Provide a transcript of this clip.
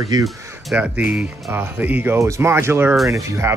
Argue that the Ego is modular, and if you have